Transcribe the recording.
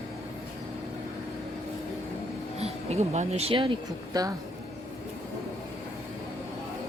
이건 마늘 씨알이 굵다.